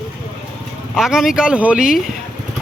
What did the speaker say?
আগামীকাল হোলি।